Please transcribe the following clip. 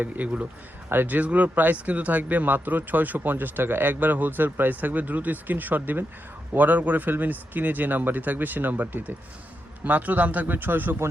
এগুলো। আর এই ড্রেসগুলোর প্রাইস কিন্তু থাকবে মাত্র 650 টাকা, একবারে হোলসেল প্রাইস থাকবে। দ্রুত স্ক্রিনশট দিবেন, অর্ডার করে ফেলবেন স্ক্রিনে যে নাম্বারটি থাকবে সে নাম্বারটিতে। মাত্র দাম থাকবে 650।